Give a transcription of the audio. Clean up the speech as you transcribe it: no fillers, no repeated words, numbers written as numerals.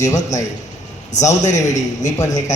जेवत नाही. जाऊ दे रे वेडी, मी पण हे काय.